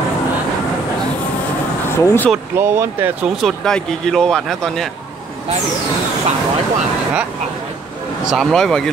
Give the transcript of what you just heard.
สูงสุด low voltage สูงสุดได้กี่กิโลวัตต์ฮะตอนเนี้ย ได้ถึง300กว่า ฮะ300กว่ากิ